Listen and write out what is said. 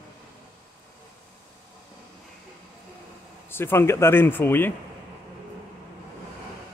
See if I can get that in for you.